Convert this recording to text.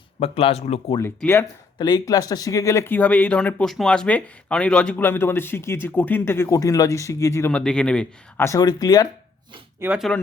বা ক্লাসগুলো করলে। ক্লিয়ার? তাহলে এই ক্লাসটা শিখে গেলে কীভাবে এই ধরনের প্রশ্ন আসবে, কারণ এই লজিকগুলো আমি তোমাদের শিখিয়েছি, কঠিন থেকে কঠিন লজিক শিখিয়েছি, তোমরা দেখে নেবে। আশা করি ক্লিয়ার। এবার চলো।